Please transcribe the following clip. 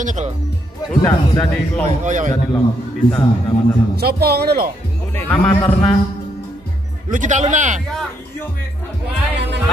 Nyekel. Sudah di lock. Oh, ya, sudah di lock. Bisa, tidak masalah. Sopo ngono lho? Nama ternak Lucinta Luna.